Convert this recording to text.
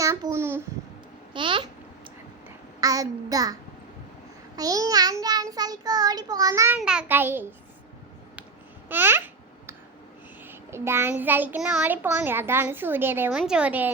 ഞാൻ പോന്നു. അതാ അയ്യ, ഞാൻ ഡാൻസ് കളിക്ക് ഓടി പോന്നാണ്ടാ കൈ. ഡാൻസ് കളിക്കുന്ന ഓടി പോന്നു. അതാണ് സൂര്യദേവൻ ചോര.